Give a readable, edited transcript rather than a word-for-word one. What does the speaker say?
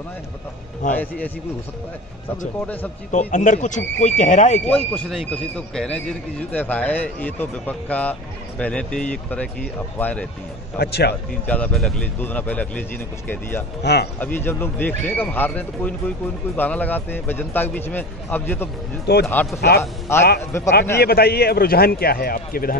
बनाए हैं, बताओ। हाँ। ऐसी कोई हो सकता है? सब रिकॉर्ड है, सब चीज। तो अंदर कुछ कोई कह रहा है क्या? कोई कुछ नहीं, कुछ तो कह रहे हैं जिनकी जो ऐसा है, ये तो विपक्ष का पहले से ही एक तरह की अफवाहें रहती हैं। अच्छा। 3-4 दिन पहले अखिलेश, 2 दिन पहले अखिलेश जी ने कुछ कह दिया। हाँ। अभी जब लोग देखते हैं कि हम हार रहे हैं तो कोई न कोई बहाना लगाते हैं जनता के बीच में। अब ये तो आप ये बताइए, अब रुझान क्या है आपके विधान?